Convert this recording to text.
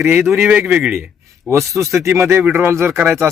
ही दोन्ही वेगवेगळी आहे. वस्तुस्थितीमध्ये विड्रॉल जर करायचा.